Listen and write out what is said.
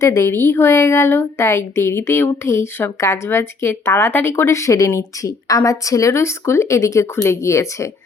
দেরি হয়ে গেল, তাই দেরিতে উঠেই সব কাজবাজকে তাড়াতাড়ি করে সেরে নিচ্ছি। আমার ছেলেরও স্কুল এদিকে খুলে গিয়েছে।